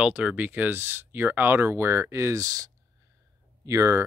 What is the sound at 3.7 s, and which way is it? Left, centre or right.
Speech, right.